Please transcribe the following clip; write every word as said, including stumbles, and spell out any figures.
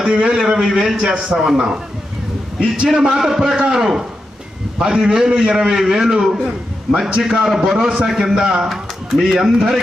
పదివేలు ఇరవై వేలు చేస్తామన్నాం. ఇచ్చిన మాట ప్రకారం పదివేలు ఇరవై వేలు మత్స్యకార భరోసా కింద మీ అందరి.